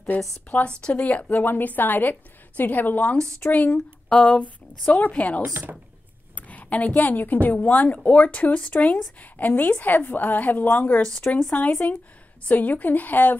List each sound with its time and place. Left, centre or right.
0.5 s a woman's voice: left
0.9 s a woman's voice: left
3.4 s a woman's voice: centre; by 13.4 s left